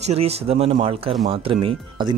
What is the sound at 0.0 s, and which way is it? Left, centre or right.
Speech, right.